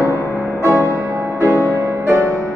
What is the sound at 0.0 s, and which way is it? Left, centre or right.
Music, right.